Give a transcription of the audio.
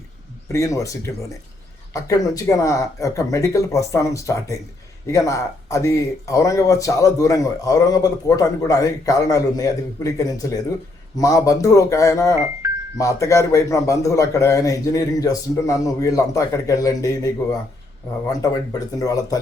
Pre యూనివర్సిటీలోనే. అక్కడి నుంచి నా యొక్క మెడికల్ ప్రస్థానం స్టార్ట్ అయింది. ఇక అది ఔరంగాబాద్ చాలా దూరంగా, ఔరంగాబాద్ పోవటానికి కూడా అనేక కారణాలు ఉన్నాయి, అది విపులీకరించలేదు. మా బంధువులు ఒక ఆయన, మా అత్తగారి వైపున బంధువులు అక్కడ ఆయన ఇంజనీరింగ్ చేస్తుంటే నన్ను వీళ్ళంతా అక్కడికి వెళ్ళండి, నీకు వంట వండి పెడుతుండే వాళ్ళ తల్లి.